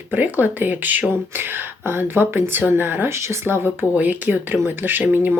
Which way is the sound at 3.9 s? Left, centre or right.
Right.